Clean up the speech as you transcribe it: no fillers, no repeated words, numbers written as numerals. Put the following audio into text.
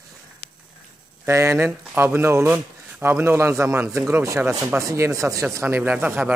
Bəyənin, abunə olun. Abunə olan zaman zınqırov işarəsini basın, yeni satışa çıxan evlərdən xəbər.